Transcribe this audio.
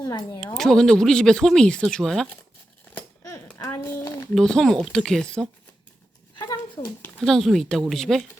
주아, 근데 우리 집에 솜이 있어, 주아야? 응, 아니. 너 솜 어떻게 했어? 화장솜. 화장솜이 있다고 우리 집에?